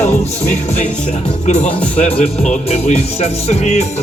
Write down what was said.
Усміхнися, кругом себе подивися, світ.